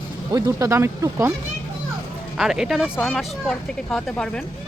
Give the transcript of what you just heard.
ওই দুধটার দাম একটু কম। আর এটা হলো 6 মাস পর থেকে খাওয়াতে পারবেন।